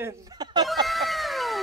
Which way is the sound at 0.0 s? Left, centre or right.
Centre.